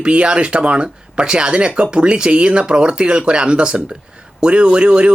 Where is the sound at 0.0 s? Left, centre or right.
Right.